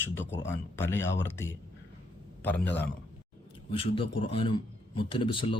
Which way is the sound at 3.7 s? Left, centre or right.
Left.